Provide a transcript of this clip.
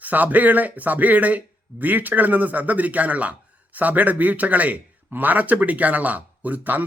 സഭയുടെ വീഴ്ചകളിൽ നിന്ന് ശ്രദ്ധ തിരിക്കാനുള്ള, സഭയുടെ വീഴ്ചകളെ മറച്ചു പിടിക്കാനുള്ള ഒരു തന്ത്രം.